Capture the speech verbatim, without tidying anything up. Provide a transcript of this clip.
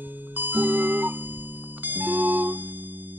(no speech)